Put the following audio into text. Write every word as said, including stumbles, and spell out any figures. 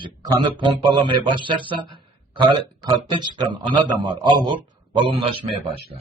Kanı pompalamaya başlarsa kalpte çıkan ana damar aort balonlaşmaya başlar.